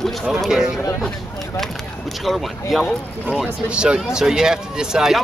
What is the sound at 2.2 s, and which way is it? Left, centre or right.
Speech, centre.